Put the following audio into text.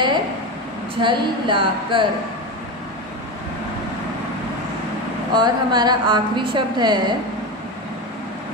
झल्लाकर। और हमारा आखिरी शब्द है।